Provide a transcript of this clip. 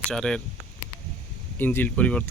4-এর engine পরিবর্তন।